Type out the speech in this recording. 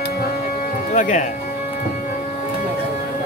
এবাকে।